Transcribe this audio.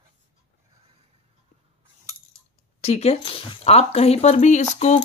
ठीक है, आप कहीं पर भी इसको